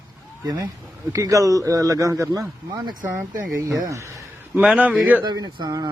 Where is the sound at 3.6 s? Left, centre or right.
Right.